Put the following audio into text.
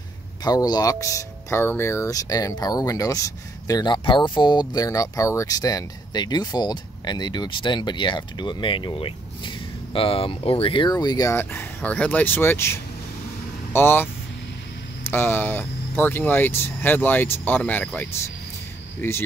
Power locks, power mirrors, and power windows. They're not power fold, they're not power extend. They do fold and they do extend, but you have to do it manually. Over here we got our headlight switch, off, parking lights, headlights, automatic lights. These are